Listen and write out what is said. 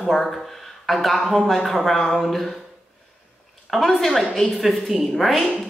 Work. I got home like around, I want to say like 8:15, right?